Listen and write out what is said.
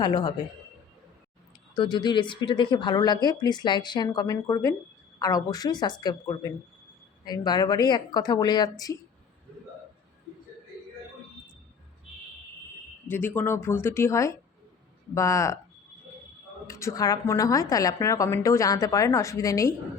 ভালো হবে। তো যদি রেসিপিটা দেখে ভালো লাগে, please like, share, comment করবেন আর অবশ্যই সাবস্ক্রাইব করবেন। আমি বারবারই এক কথা বলে যাচ্ছি, যদি কোনো ভুল ত্রুটি হয় বা কিছু খারাপ মনে হয় তাহলে আপনারা কমেন্টেও জানাতে পারেন, অসুবিধা নেই।